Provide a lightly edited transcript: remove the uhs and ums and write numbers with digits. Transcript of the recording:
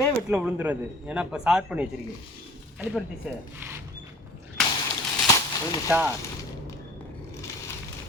வெட்டில் விழுந்துருது. ஏன்னா இப்போ ஷார்ப் பண்ணி வச்சிருக்கேன். அலிப்பர்த்தி சார் விழுந்துச்சா?